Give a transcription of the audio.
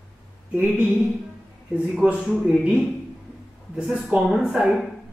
AD is equals to AD. This is common side.